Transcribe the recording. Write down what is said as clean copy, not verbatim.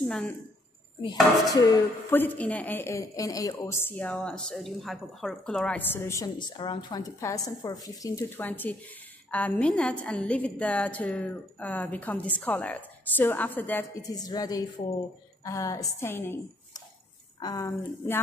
We have to put it in a NaOCl, sodium hypochlorite solution, is around 20% for 15 to 20 minutes, and leave it there to become discolored. So after that, it is ready for staining. Now.